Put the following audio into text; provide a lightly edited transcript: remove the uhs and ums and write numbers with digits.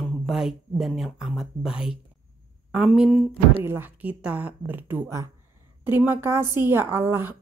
Baik dan yang amat baik. Amin. Marilah kita berdoa. Terima kasih ya Allah.